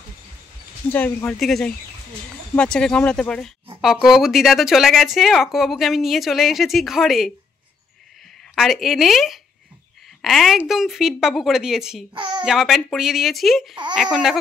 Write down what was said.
যাই আমি ঘর দিকে যাই, বাচ্চাকে কামড়াতে পারে। অকবাবুর দিদা তো চলে গেছে, অকবাবুকে আমি নিয়ে চলে এসেছি ঘরে, আর এনে একদম ফিট বাবু করে দিয়েছি, জামা প্যান্ট পরিয়ে দিয়েছি। এখন দেখো।